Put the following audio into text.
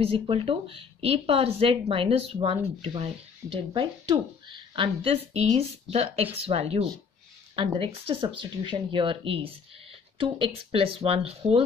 Is equal to e power z minus 1 divided by 2, and this is the x value. And the next substitution here is 2x plus 1 whole.